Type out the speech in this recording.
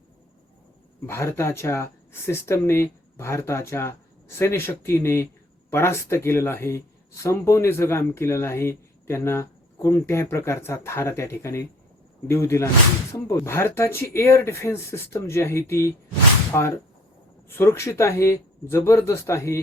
भारताच्या सिस्टमने, भारताच्या सैन्यशक्तीने परास्त केलेलं आहे, संपवण्याचं काम केलेलं आहे. त्यांना कोणत्याही प्रकारचा थारा त्या ठिकाणी देऊ दिला नाही, संपव. भारताची air defence system जी आहे ती फार सुरक्षित आहे, जबरदस्त आहे.